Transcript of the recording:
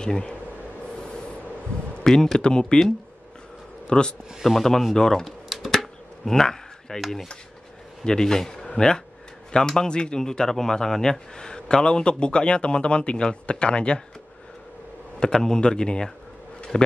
Gini. Pin ketemu pin, terus teman-teman dorong. Nah, kayak gini. Jadi gini ya. Gampang sih untuk cara pemasangannya. Kalau untuk bukanya teman-teman tinggal tekan aja. Tekan mundur gini ya. Tapi